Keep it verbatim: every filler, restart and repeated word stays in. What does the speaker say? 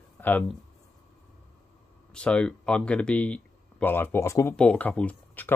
Um, so I'm gonna be, well, I've bought, I've bought a couple,